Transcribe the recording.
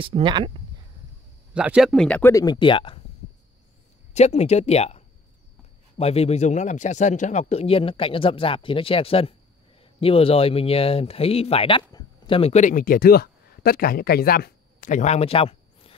Nhãn dạo trước mình đã quyết định mình tỉa, trước mình chưa tỉa bởi vì mình dùng nó làm che sân cho nó mọc tự nhiên, nó cạnh nó rậm rạp thì nó che sân. Như vừa rồi mình thấy vải đắt cho mình quyết định mình tỉa thưa tất cả những cành răm, cành hoang bên trong.